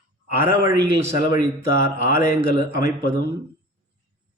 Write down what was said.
அறவழியில் செலவழித்தார். ஆலயங்கள் அமைப்பதும்.